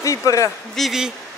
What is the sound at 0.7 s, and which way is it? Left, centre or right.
Speech, centre.